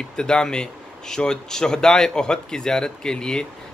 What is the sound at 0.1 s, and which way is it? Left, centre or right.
Speech, centre.